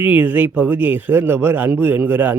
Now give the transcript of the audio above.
இசை பகுதியை சேர்ந்தவர் அன்பு என்கிற.